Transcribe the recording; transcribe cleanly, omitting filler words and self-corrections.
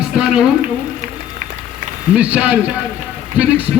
സ്ഥാനവും മിഷാൽ ഫിലിക്സ്.